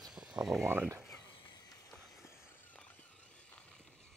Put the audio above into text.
That's what Baba wanted.